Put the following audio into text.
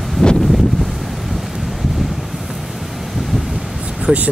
Pushing.